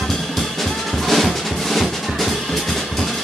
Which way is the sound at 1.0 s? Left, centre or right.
Centre.